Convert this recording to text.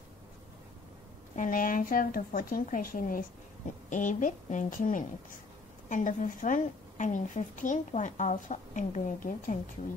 And the answer of the 14th question is A bit 90 minutes. And the 15th one also, I'm going to give 10 to.